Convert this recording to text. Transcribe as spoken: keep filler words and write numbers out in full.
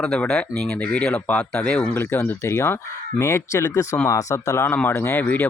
விட நீங்கள் இந்த வீடியோவில் பார்த்தாவே உங்களுக்கே வந்து தெரியும். மேய்ச்சலுக்கு சும்மா அசத்தலான மாடுங்க. வீடியோ.